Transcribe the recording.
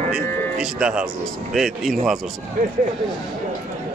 Иш 10 000 сум. Ин 9000 сум.